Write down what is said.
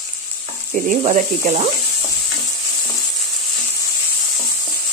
இதையும் வதக்கிக்கலாம்.